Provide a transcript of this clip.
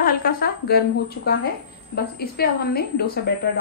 हल्का सा गर्म हो चुका है, बस इस पे अब हमने डोसा बैटर।